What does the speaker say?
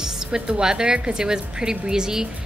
With the weather, because it was pretty breezy.